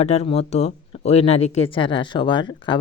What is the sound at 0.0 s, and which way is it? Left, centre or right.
Speech, left.